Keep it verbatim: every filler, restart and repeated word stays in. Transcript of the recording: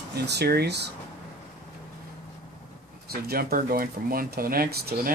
in series. It's a jumper going from one to the next to the next.